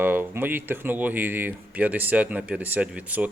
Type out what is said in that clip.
В моїй технології 50 на 50%